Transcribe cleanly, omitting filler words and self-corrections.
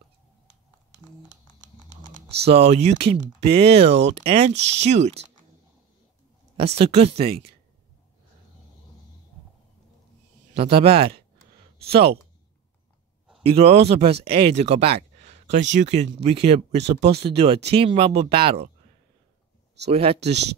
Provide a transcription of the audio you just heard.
So you can build and shoot. That's the good thing. Not that bad. So you can also press A to go back, because we're supposed to do a Team Rumble battle. So we have to.